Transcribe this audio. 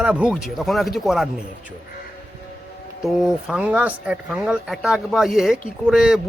ভুগছে, তখন আর কিছু করার নেই অ্যাকচুয়ালি। তো ফাঙ্গাল অ্যাটাক বা ইয়ে কী করে?